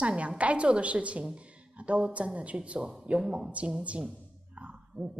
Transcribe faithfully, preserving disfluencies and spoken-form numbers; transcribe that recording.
善良，该做的事情都真的去做，勇猛精进啊！